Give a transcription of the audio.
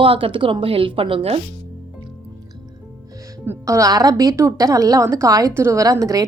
ஆக்கிறதுக்கு ரொம்ப ஹெல்ப் பண்ணுங்க. ஒரு அரை பீட்ரூட்டை நல்லா வந்து காய் துருவர அந்த கிரேட்.